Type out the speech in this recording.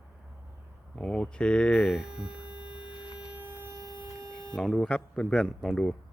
โอเค ลองดูครับเพื่อนๆ ลองดู